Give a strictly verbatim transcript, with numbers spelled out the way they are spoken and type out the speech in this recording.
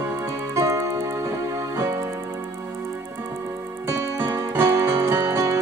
(no speech)